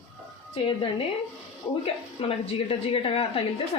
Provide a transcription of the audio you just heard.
చేయొద్దండి. ఊరికే మనకు జిగట జిగటగా తగిలితే.